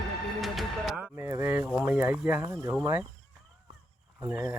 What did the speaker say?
અમે હવે ઓમય આવી ગયા હા જહુમાએ અને.